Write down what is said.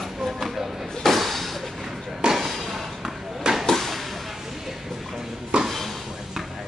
东尼部分的工作还是还。